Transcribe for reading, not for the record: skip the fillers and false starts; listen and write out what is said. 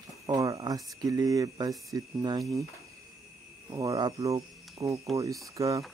और आज के लिए बस इतना ही। और आप लोगों को इसका।